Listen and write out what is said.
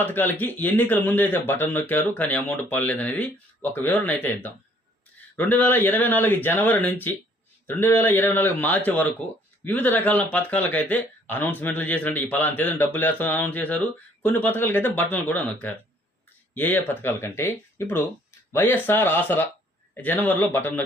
పథకాలకి ఎన్నికల ముందైతే బటన్ నొక్కారు, కానీ అమౌంట్ పడలేదనేది ఒక వివరణ అయితే ఇద్దాం. 2024 జనవరి నుంచి 2024 మార్చి వరకు వివిధ రకాల పథకాలకైతే అనౌన్స్మెంట్లు చేశారంటే ఈ పలానా తేదీన డబ్బులు వేస్తామని అనౌన్స్ చేశారు. కొన్ని పథకాలకైతే బటన్లు కూడా నొక్కారు. ఏ ఏ పథకాల కంటే ఇప్పుడు వైఎస్ఆర్ ఆసరా జనవరిలో బటన్.